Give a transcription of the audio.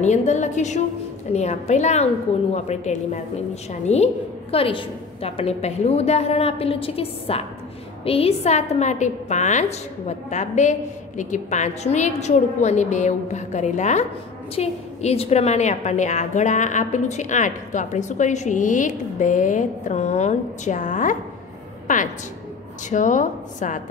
આની અંદર લખીશું અને આપેલા અંકોનું આપણે ટેલી માર્કની નિશાની કરીશું. તો આપણને પહેલું ઉદાહરણ આપેલું છે કે 7. એ 7 માટે 5 વત્તા 2, એટલે કે 5નું એક જોડકું અને 2 ઊભા કરેલા છે. એ જ પ્રમાણે આપણને આગળ આ આપેલું છે 8, તો આપણે શું કરીશું? 1, 2, 3, 4, 5, 6, 7.